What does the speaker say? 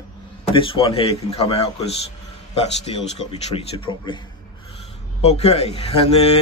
This one here can come out because that steel's got to be treated properly. Okay, and then